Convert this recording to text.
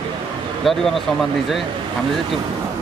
जरिवाना सम्बन्धी चाहिँ हामीले चाहिँ त्यो।